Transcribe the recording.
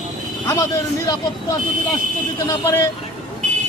আমাদের নিরাপত্তা যদি রাষ্ট্র দিতে না পারে।